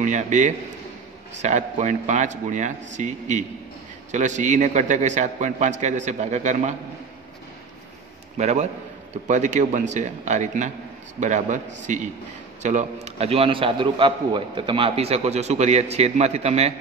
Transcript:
ગુણ્યા 2, 7.5 ગુણ્યા સીઈ. ચલો, સીઈને કરતા કે 7.5 ક્યાં જશે? ભાગાકારમાં, બરાબર? તો પદ કેવું બનશે? આ રીતના, બરાબર સીઈ. ચલો, હજુ આનું સાદુરૂપ આપવું હોય તો તમે આપી શકો છો. શું કરીએ? છેદમાંથી તમે.